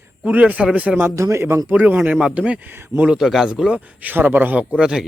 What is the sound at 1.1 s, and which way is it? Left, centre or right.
Speech, right.